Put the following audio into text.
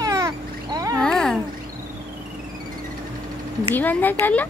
हाँ, जीभ अंदर कर लो।